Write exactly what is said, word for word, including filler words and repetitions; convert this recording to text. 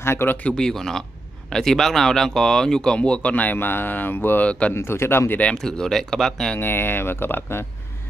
Hai con quy bê của nó. Đấy, thì bác nào đang có nhu cầu mua con này mà vừa cần thử chất âm thì để em thử rồi đấy, các bác nghe, nghe và các bác.